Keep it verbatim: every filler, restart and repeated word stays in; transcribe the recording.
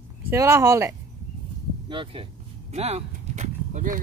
Sibla hold it. Okay. Now,